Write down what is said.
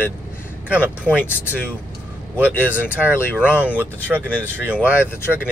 It kind of points to what is entirely wrong with the trucking industry and why the trucking